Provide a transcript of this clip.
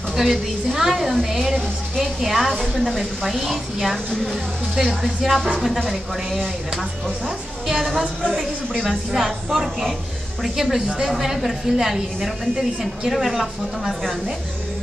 Porque obvio te dicen, ay, ¿de dónde eres? No sé qué, ¿qué haces? Cuéntame de tu país y ya. Ustedes les pueden decir, ah, pues cuéntame de Corea y demás cosas. Y además protege su privacidad porque, por ejemplo, si ustedes ven el perfil de alguien y de repente dicen, quiero ver la foto más grande,